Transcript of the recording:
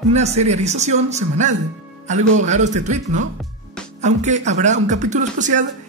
una serialización semanal. Algo raro este tweet, ¿no? Aunque habrá un capítulo especial.